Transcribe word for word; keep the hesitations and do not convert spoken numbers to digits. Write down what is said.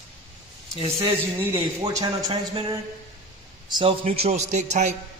It says you need a four channel transmitter, self-neutral stick type.